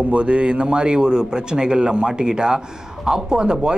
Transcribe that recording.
போகும்போது இந்த மாதிரி ஒரு பிரச்சனைகளில் மாட்டிக்கிட்டா அப்போ அந்த பாய்.